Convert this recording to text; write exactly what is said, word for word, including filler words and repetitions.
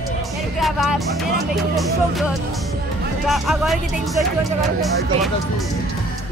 Quero gravar a primeira vez que eu jogando. Agora que tem dezoito anos, agora eu quero ver.